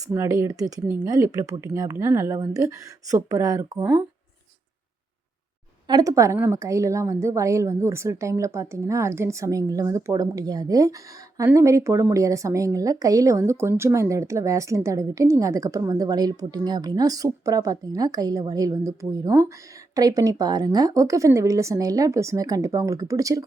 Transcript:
முன்னாடி எடுத்து வச்சுட்டு நீங்கள் லிப்பில் போட்டிங்க அப்படின்னா நல்லா வந்து சூப்பராக இருக்கும். அடுத்து பாருங்கள், நம்ம கையிலலாம் வந்து வளையல் வந்து ஒரு சில டைமில் பார்த்தீங்கன்னா அர்ஜென்ட் சமயங்களில் வந்து போட முடியாது. அந்த மாதிரி போட முடியாத சமயங்களில் கையில் வந்து கொஞ்சமாக இந்த இடத்துல வேஸ்லின் தடவிட்டு நீங்கள் அதுக்கப்புறம் வந்து வளையல் போட்டிங்க அப்படின்னா சூப்பராக பார்த்தீங்கன்னா கையில் வளையல் வந்து போயிடும். ட்ரை பண்ணி பாருங்கள். ஓகே, இந்த வீடியோவில் சொன்ன எல்லா டிப்ஸுமே கண்டிப்பாக உங்களுக்கு பிடிச்சிருக்கும்.